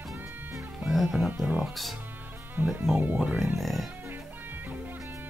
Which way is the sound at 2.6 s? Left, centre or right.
Right.